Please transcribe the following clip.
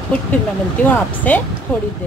कुछ, फिर मैं मिलती हूँ आपसे थोड़ी देर।